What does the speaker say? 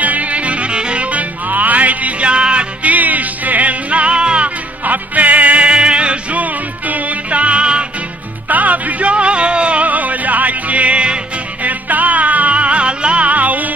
Άιντε γιατί σένα παίζουν τούτα τα βιόλια και τα λαού.